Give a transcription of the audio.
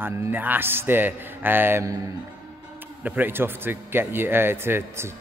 Nasty. They're pretty tough to get you to.